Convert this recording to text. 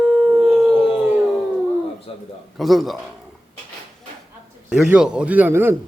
오, 감사합니다. 감사합니다. 여기가 어디냐면은.